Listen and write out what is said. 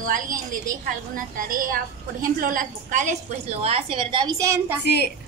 Alguien le deja alguna tarea, por ejemplo las vocales, pues lo hace, ¿verdad, Vicenta? Sí.